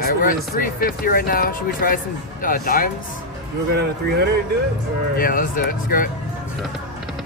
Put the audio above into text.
All right, we're at 350 right now. Should we try some dimes? You want to go down to 300 and do it? Or? Yeah, let's do it. Screw it.